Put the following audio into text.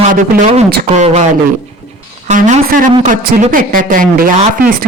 అదుపులో ఉంచుకోవాలి. అనవసరం ఖర్చులు పెట్టకండి. ఆఫీస్.